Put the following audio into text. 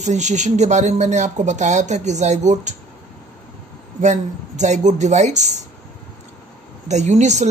differentiation के बारे में मैंने आपको बताया था कि zygote, when zygote divides, the